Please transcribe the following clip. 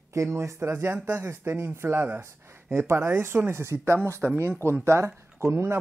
Que nuestras llantas estén infladas. Para eso necesitamos también contar con una